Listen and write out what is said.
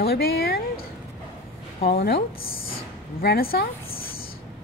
Miller Band, Hall & Oates, Renaissance.